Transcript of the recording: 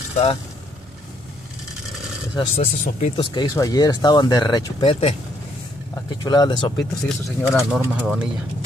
Está. Esos sopitos que hizo ayer estaban de rechupete. Ah, qué chulada de sopitos hizo señora Norma Bonilla.